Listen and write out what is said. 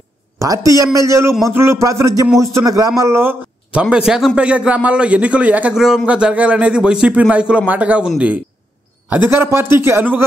Party ఎమ్మెల్యేలు, మంత్రులు ప్రాతినిధ్యం వహిస్తున్న గ్రామాల్లో 90% పైగా గ్రామాల్లో ఎన్నికలు ఏకగ్రీవంగా జరగాలనేది వైసీపీ నాయకుల మాటగా ఉంది. అధికార పార్టీకి అనువుగా